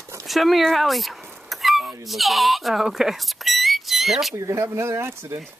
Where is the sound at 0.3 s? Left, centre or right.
Centre.